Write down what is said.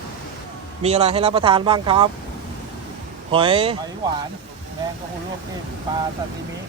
มีอะไรให้รับประทานบ้างครับ หอย หอยหวาน แมงกะพรุนลวกจิ้มปลาซาซิมิ